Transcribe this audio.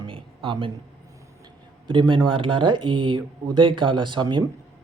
Amen. ప్రియమైన వారలారా, ఈ ఉదయకాల సమయం.